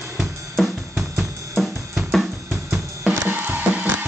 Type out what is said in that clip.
(no speech)